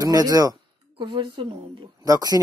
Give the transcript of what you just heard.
Dumnezeu. Curvăritul nu umblu. Dar cu cine?